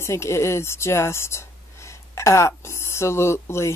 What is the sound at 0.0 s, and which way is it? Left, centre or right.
Speech, left.